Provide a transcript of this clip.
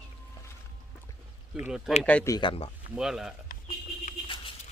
คือรถ มันไก่ตีกันบ่ เมื่อละ